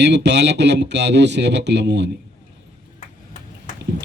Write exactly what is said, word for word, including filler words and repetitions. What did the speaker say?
మేము పాలకులము కాదు, సేవకులము అని.